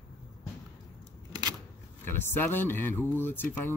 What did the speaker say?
Got a 7, and ooh, let's see if I can